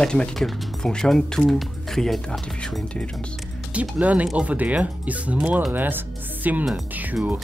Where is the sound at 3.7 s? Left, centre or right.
Right.